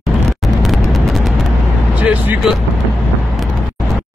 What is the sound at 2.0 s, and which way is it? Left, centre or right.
Vehicle, centre.